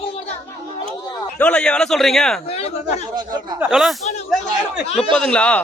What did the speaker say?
எவ்வளோ ஐயா விலை சொல்றீங்க? எவ்வளோ? 30ங்களா?